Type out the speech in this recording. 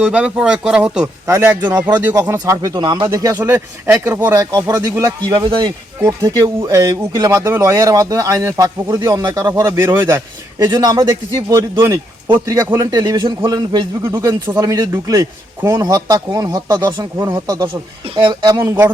ওইভাবে প্রয়োগ করা হতো তাহলে একজন অপরাধী কখনো ছাড় পেত না। আমরা দেখি আসলে একের পর এক অপরাধীগুলা কীভাবে জানি কোর্ট থেকে উকিলের মাধ্যমে, লয়ারের মাধ্যমে আইনের ফাঁক ফোকর দিয়ে অন্যায় করার পরে বের হয়ে যায়। এই জন্য আমরা দেখতেছি দৈনিক পত্রিকা খোলেন, টেলিভিশন খোলেন, ফেসবুকে ঢুকেন, সোশ্যাল মিডিয়ায় ঢুকলেই খুন হত্যা, খুন হত্যা, দর্শন, খুন হত্যা, দর্শন, এমন ঘটনা।